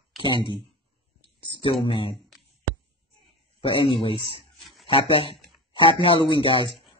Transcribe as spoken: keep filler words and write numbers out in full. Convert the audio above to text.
Candy. Still mad. But anyways, happy, happy Halloween, guys.